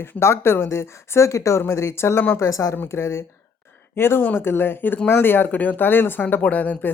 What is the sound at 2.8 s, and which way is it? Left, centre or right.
A woman's voice, left.